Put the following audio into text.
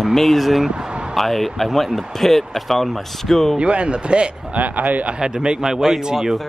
Amazing. I went in the pit. I found my school. You went in the pit? I had to make my way to you.